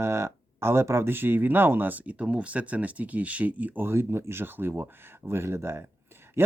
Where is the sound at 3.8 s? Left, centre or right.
Right.